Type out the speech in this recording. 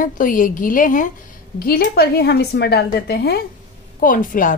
तो ये गीले हैं, गीले पर ही हम इसमें डाल देते हैं कॉर्नफ्लावर।